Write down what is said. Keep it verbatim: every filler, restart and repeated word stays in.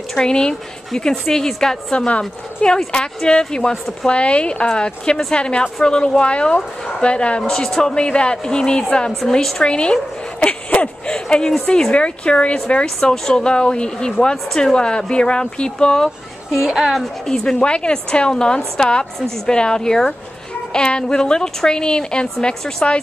Training. You can see he's got some, um, you know, he's active, he wants to play. Uh, Kim has had him out for a little while, but um, she's told me that he needs um, some leash training. And, and you can see he's very curious, very social though. He, he wants to uh, be around people. He, um, he's been wagging his tail nonstop since he's been out here. And with a little training and some exercise,